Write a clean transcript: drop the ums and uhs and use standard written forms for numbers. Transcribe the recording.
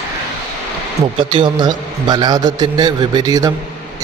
31. ബലാദത്തിന്റെ വിപരീതം.